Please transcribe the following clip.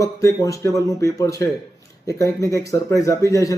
વખતે કોન્સ્ટેબલનું પેપર છે એ કંઈક ને કંઈક સરપ્રાઈઝ આપી જાય છે.